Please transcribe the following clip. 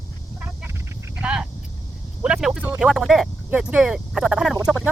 제가 오늘 아침에 옥수수 데워왔던 건데 이게 두 개 가져왔다가 하나는 먹어 치웠거든요.